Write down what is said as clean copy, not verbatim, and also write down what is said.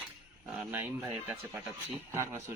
নাইম ভাইয়ের কাছে পাঠাচ্ছি খাগড়াছড়ি।